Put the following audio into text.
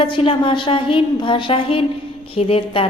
ছিলাম আশাহীন, ভাষাহীন, খিদের তার।